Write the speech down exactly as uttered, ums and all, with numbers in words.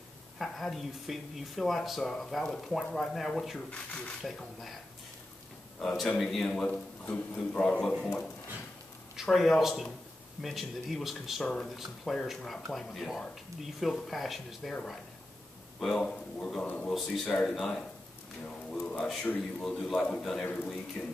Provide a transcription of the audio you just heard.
How, how do you feel? Do you feel that's a valid point right now? What's your, your take on that? Uh, tell me again what who, who brought what point? Trey Elston mentioned that he was concerned that some players were not playing with Yeah. heart. Do you feel the passion is there right now? Well, we're gonna we'll see Saturday night. You know, we'll I assure you we'll do like we've done every week and.